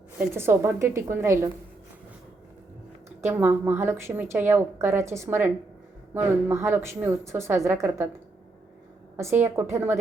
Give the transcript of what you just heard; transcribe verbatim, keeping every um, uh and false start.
त्यांचं सौभाग्य टिकून राहिलं. तेव्हा महालक्ष्मीच्या या उपकाराचे स्मरण म्हणून महालक्ष्मी उत्सव साजरा करतात. असे या कोठ्यांमध्ये.